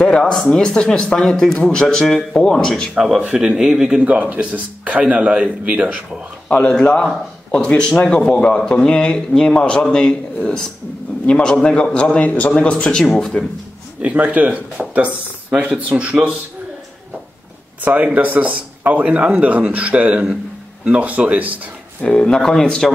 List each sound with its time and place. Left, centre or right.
0.0 s speech: centre
2.9 s a man's voice: centre
4.0 s a man's voice: right
6.5 s speech: centre
14.0 s a man's voice: right
17.8 s a man's voice: right
22.0 s speech: centre